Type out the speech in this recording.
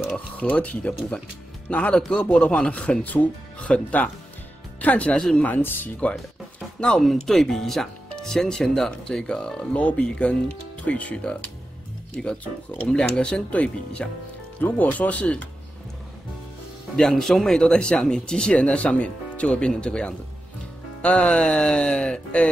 合体的部分。那它的胳膊的话呢，很粗很大，看起来是蛮奇怪的。那我们对比一下先前的这个 Lobby 跟 Twitch 的一个组合，我们两个先对比一下。如果说是两兄妹都在下面，机器人在上面，就会变成这个样子。